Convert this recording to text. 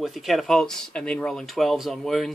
With your catapults and then rolling 12s on wounds.